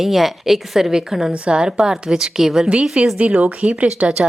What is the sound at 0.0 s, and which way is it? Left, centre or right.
A woman's voice, centre.